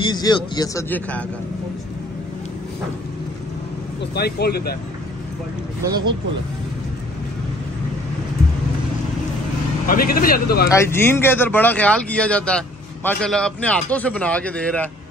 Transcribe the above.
चीज़ ये होती है सर, ये खाया कर। उस्ताद खोल देता है, मैंने खुद खोला। अभी कितने बजे जाते दुकान? हाइजीन का इधर बड़ा ख्याल किया जाता है माशाल्लाह, अपने हाथों से बना के दे रहा है।